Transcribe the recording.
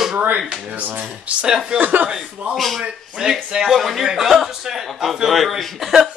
Great. Just say I feel great. Swallow it. When you're done, just say I feel great.